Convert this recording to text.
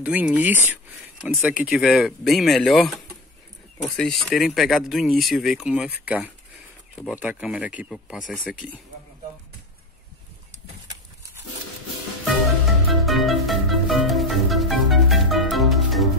Do início, quando isso aqui tiver bem melhor, pra vocês terem pegado do início e ver como vai ficar. Deixa eu botar a câmera aqui para eu passar isso aqui.